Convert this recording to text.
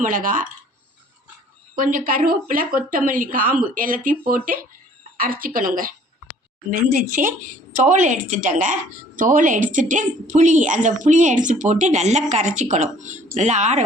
மிளகா, கொஞ்சம் கருவேப்பிலை, கொத்தமல்லி காம்பு எல்லாத்தையும் போட்டு அரைச்சிக்கணுங்க. வெந்துச்சு. தோலை எடுத்துட்டேங்க. தோலை எடுத்துட்டு அந்த புளியை எடுத்து போட்டு நல்லா கரைச்சிக்கணும். நல்லா ஆற.